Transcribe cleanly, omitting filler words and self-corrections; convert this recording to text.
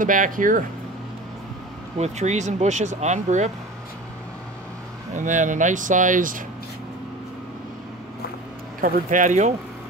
The back here with trees and bushes on drip, and then a nice sized covered patio.